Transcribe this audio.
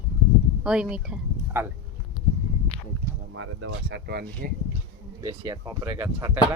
હોય મીઠા. હાલે, મારે દવા છાંટવાની છે. બે શિયાર પંપરેગા છાંટેલા.